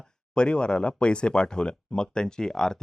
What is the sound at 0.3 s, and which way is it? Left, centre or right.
Speech, left.